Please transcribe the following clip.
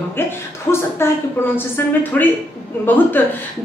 होंगे, तो हो सकता है कि प्रोनाउंसिएशन में थोड़ी बहुत।